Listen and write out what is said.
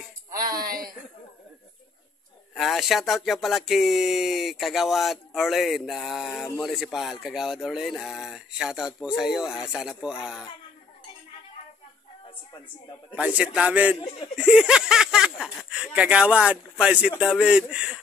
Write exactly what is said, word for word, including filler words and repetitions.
Hi. Ah, shout out nga pala kay Kagawad Orlene, ah, Municipal Kagawad Orlene. Ah, shout out po sa iyo. Ah, sana po ah, pansit namin. Kagawad, pansit namin.